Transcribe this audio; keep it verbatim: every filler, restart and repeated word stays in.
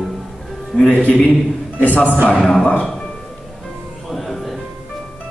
Mürekkebin esas kaynağı var. Su nerede?